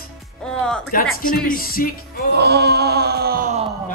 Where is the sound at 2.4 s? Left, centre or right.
Right.